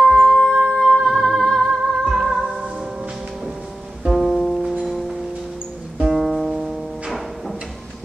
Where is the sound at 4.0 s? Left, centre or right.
Centre.